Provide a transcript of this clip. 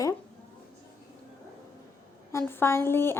And finally